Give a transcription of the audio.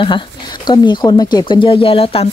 นะคะ ก็มีคนมาเก็บกันเยอะแยะแล้วตาม